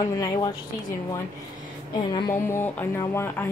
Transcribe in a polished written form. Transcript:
When I watched season 1, and I'm almost, and I